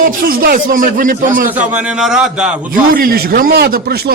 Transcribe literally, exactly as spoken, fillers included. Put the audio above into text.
Обсуждати з вами, як ви не пам'ятаєте. Я сказав, в мене нарада. Будь ласка. Юрій Ілліч, громада прийшла.